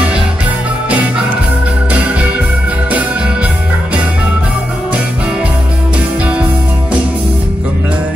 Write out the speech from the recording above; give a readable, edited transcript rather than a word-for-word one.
Comme la